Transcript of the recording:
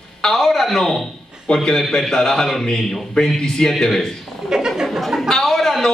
Ahora no, porque despertarás a los niños. 27 veces. Ahora no.